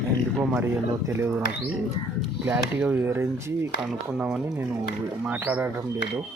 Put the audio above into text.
ఎందుకో మరి ఏందో తెలియదు నాకు. క్లారిటీగా వివరించి కనుక్కుందామని నేను మాట్లాడటం లేదు.